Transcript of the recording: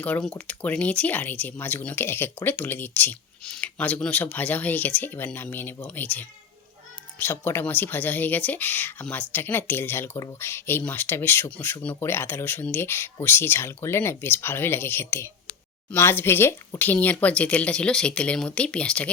গরম করে নিয়েছি। আর এই যে মাছগুলোকে এক এক করে তুলে দিচ্ছি। মাছগুলো সব ভাজা হয়ে গেছে, এবার নামিয়ে নেব। এই যে সব কটা মাছই ভাজা হয়ে গেছে। আর মাছটাকে না তেল ঝাল করব। এই মাছটা বেশ শুকনো শুকনো করে আদা রসুন দিয়ে কষিয়ে ঝাল করলে না বেশ ভালোই লাগে খেতে। মাছ ভেজে উঠিয়ে নেওয়ার পর যে তেলটা ছিল সেই তেলের মধ্যেই পেঁয়াজটাকে।